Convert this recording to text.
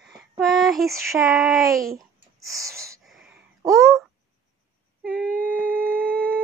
Wah, he's shy. Oh!